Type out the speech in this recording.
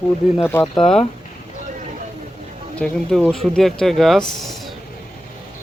পুদিনা পাতা, এটা কিন্তু ওষুধি একটা গাছ।